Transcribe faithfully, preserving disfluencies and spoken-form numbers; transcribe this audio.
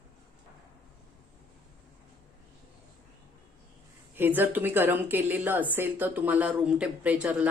हे जर तुम्ही गरम केलेलं असेल तर तुम्हाला रूम टेम्परेचरला.